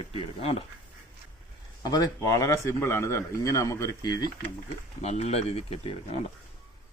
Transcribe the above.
കെട്ടിയെടുക്കാം കണ്ടോ. അപ്പോൾ അതെ, വളരെ സിമ്പിളാണ് ഇത് കണ്ടോ. ഇങ്ങനെ നമുക്കൊരു കിഴി നമുക്ക് നല്ല രീതിയിൽ കെട്ടിയെടുക്കാം കണ്ടോ.